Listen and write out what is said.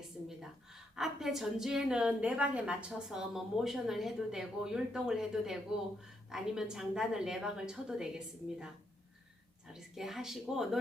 있습니다. 앞에 전주에는 네 박에 맞춰서 뭐 모션을 해도 되고 율동을 해도 되고 아니면 장단을 네 박을 쳐도 되겠습니다. 자, 이렇게 하시고.